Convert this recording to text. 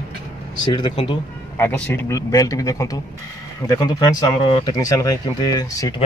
Seat ଦେଖନ୍ତୁ, ଆଗ seat belt ବି ଦେଖନ୍ତୁ। ଦେଖନ୍ତୁ ଫ୍ରେଣ୍ଡସ୍, ଆମର ଟେକ୍ନିସିଆନ୍ ଭାଇ କେମିତି ସିଟ୍।